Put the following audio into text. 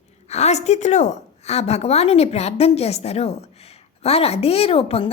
ఆ స్థితిలో ఆ భగవానుని ప్రార్థన చేస్తారో వారు అదే రూపంగా.